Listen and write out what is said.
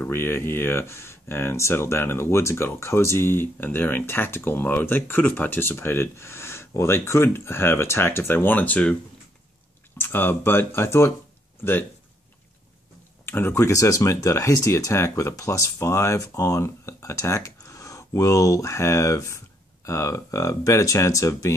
Rear here and settled down in the woods and got all cozy, and they're in tactical mode. They could have participated, or they could have attacked if they wanted to. But I thought that under a quick assessment that a hasty attack with a +5 on attack will have a better chance of being